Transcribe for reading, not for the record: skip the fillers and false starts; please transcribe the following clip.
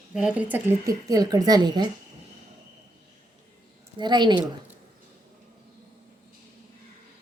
जरा तरी चकलीत तेलकट झाले काय? जराही नाही बघा.